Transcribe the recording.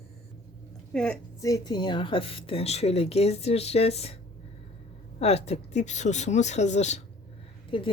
Ve zeytinyağı hafiften şöyle gezdireceğiz. Artık dip sosumuz hazır.